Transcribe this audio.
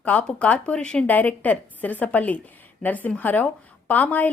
Kapu corporation director Sirasapalli Narasimharao, palm oil.